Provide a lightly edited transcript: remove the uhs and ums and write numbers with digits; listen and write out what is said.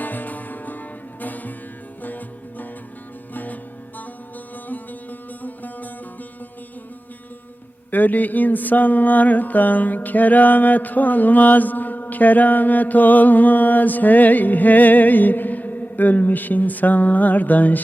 Ölü insanlardan keramet olmaz, keramet olmaz, hey hey. Ölmüş insanlardan.